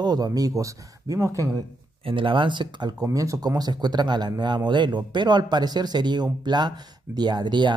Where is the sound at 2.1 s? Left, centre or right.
Right.